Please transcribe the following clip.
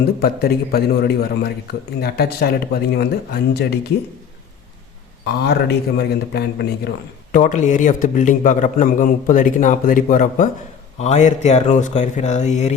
வந்து 10 அடிக்கு 11 அடி வர மாதிரி இருக்குது. இந்த அட்டாச் டாய்லெட் பார்த்தீங்கன்னா வந்து 5 அடிக்கு 6 அடி இருக்கிற மாதிரி வந்து பிளான் பண்ணிக்கிறோம். Total area of the building பார்க்குறப்ப நமக்கு 30 அடிக்கு 40 அடி போகிறப்ப 1600 ஸ்கொயர் ஃபீட், அதாவது ஏரியா.